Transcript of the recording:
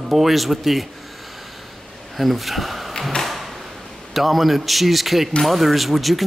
Boys with the kind of dominant cheesecake mothers, would you